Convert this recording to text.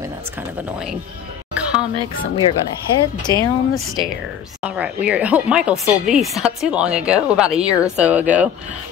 And that's kind of annoying. Comics, and we are going to head down the stairs. All right, we are, oh, Michael sold these not too long ago, about a year or so ago.